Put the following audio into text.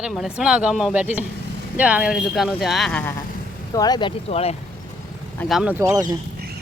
અરે મને સુણાવ ગામમાં હું બેઠી છે. જો આની ઓલી દુકાનો છે. હા હા હા હા, ચોળે બેઠી, ચોળે. આ ગામનો ચોળો છે.